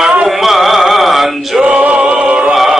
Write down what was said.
만져라.